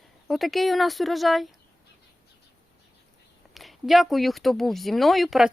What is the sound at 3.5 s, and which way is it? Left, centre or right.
Speech, centre.